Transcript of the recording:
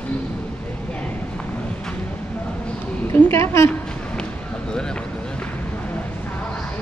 Cứng cáp ha. Mở cửa ra, mở cửa ra.